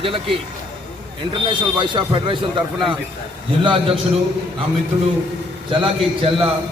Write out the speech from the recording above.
ప్రజలకి international Vysya federation తరఫున జిల్లా అధ్యక్షుడు నా మిత్రుడు చలాకి చెల్ల.